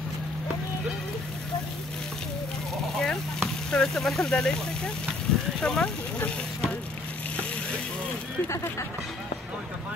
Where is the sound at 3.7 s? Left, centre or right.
Centre.